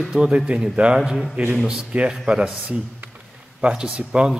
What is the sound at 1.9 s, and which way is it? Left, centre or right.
Speech, right.